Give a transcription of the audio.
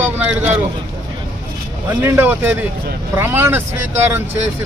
నాయుడు గారు 12వ తేదీ ప్రమాణ స్వీకారం చేసిన.